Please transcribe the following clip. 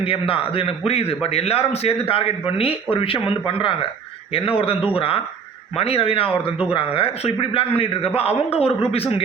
Game தான், அது எனக்கு புரியுது. பட் எல்லாரும் சேர்ந்து டார்கெட் பண்ணி ஒரு விஷயம் வந்து பண்ணுறாங்க. என்ன ஒருத்தன் தூக்குறான், மணி ரவீனா ஒருத்தன் தூக்குறாங்க. ஸோ இப்படி பிளான் பண்ணிட்டு இருக்கப்ப அவங்க ஒரு குரூப்பிசம்.